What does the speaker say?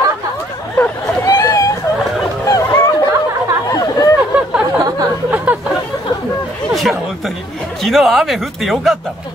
いや本当に昨日雨降ってよかったわ。